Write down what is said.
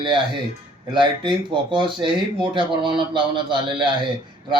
आहे. Lighting focus हेही मोठ्या प्रमाणात लावण्यात आलेले आहे.